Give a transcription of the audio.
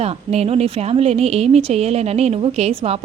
నేను నీ ఫ్యామిలీని ఏమీ చేయలేనని నువ్వు కేసు వాపస్.